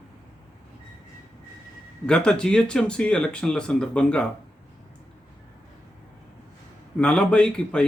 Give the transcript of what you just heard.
గత జిహెచ్ఎంసి ఎలక్షన్ల సందర్భంగా 40కి.